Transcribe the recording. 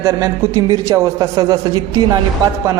दरम्यान कोथिंबीरची अवस्था सहजासहजी 3 आणि 5 पानात.